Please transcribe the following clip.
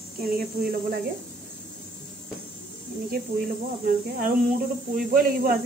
কেনেকৈ পুৰি ল'ব লাগে, এনেকৈ পুৰি ল'ব আপোনালোকে। আৰু মূৰটোতো পুৰিবই লাগিব আজি।